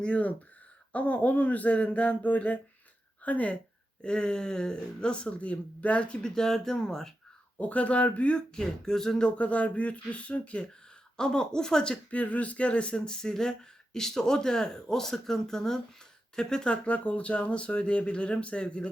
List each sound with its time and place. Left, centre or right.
0.0 s a sound: left
4.0 s speech: left
6.2 s speech: centre
7.6 s a sound: left
8.4 s speech: centre
9.2 s a sound: left
11.2 s speech: centre
12.1 s speech: left; by 16.6 s centre
16.6 s speech: left